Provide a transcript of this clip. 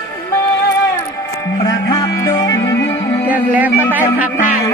มา ประทับดง เดือนแล้วก็ได้ 1,500